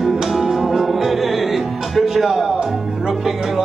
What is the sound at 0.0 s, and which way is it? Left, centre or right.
Music, centre.